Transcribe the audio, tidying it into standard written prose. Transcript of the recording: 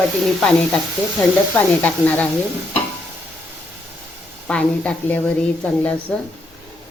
वाटी मी पाणी टाकते, थंडच पाणी टाकणार आहे. पाणी टाकल्यावरही चांगलं असं.